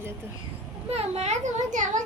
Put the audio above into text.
যেত। মামা, তোমার জামা।